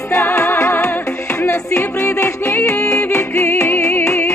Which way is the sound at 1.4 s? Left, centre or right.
Left.